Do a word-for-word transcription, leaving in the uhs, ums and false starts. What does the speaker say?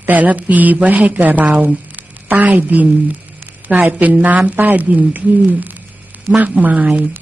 แต่ละปีไว้ให้กับเราใต้ดิน กลายเป็นน้ำใต้ดินที่ มากมาย